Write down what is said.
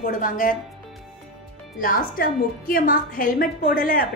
போடுவாங்க. லாஸ்டா முக்கியமா ஹெல்மெட் போடல.